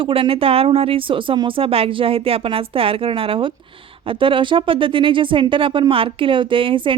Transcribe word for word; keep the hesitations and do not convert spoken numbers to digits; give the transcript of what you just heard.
तुकड्याने तयार होणारी so samosa bag जी आहे ती आपण आज तयार करणार आहोत. तर अशा पद्धतीने जे सेंटर आपण मार्क केले होते, हे सेंटर.